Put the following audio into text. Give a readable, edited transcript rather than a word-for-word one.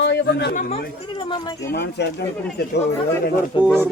Mama,